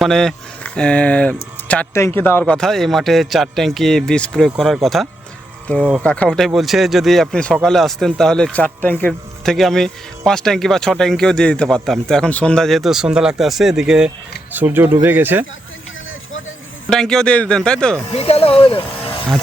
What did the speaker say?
মানে 4 ট্যাঙ্কি দেওয়ার কথা, এই মাঠে 4 ট্যাঙ্কি বীজ প্রয়োগ করার কথা। তো কাকা ওটাই বলছে, যদি আপনি সকালে আসতেন তাহলে 4 ট্যাঙ্কির থেকে আমি 5 ট্যাঙ্কি বা 6 ট্যাঙ্কিও দিয়ে দিতে পারতাম। তো এখন সন্ধ্যা, যেহেতু সন্ধ্যা লাগতে আসছে, এদিকে সূর্য ডুবে গেছে, ট্যাঙ্কিও দিয়ে দিতেন, তাই তো? বিকালে হবে না।